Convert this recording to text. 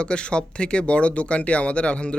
সব থেকে বড় দোকানটি আমাদের আলহামদুলিল্লাহ।